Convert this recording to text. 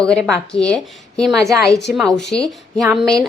वगैरे बाकी आहे. ही माझ्या आईची मावशी, ह्या मेन.